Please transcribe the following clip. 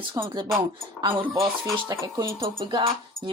Skąd lebą, Amor boss fish, tak jak oni to pyga. Nie.